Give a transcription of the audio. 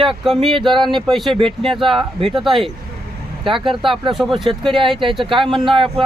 कमी दराने पैसे भेटत आहे. त्याकरता आपल्यासोबत शेतकरी आहे, त्याचं काय म्हणणं आहे आपण.